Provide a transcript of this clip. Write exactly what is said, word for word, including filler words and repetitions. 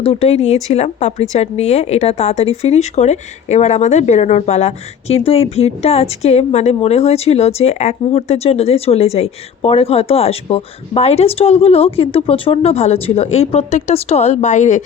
দুটোই নিয়েছিলাম পাপড়ি চাট নিয়ে, এটা তাড়াতাড়ি ফিনিশ করে এবার আমাদের বেরোনোর পালা। কিন্তু এই ভিড়টা আজকে মানে মনে হয়েছিল যে এক মুহূর্তের জন্য যে চলে যাই, পরে হয়তো আসবো। বাইরের স্টলগুলোও কিন্তু প্রচণ্ড ভালো ছিল। এই প্রত্যেকটা স্টল বাইরে।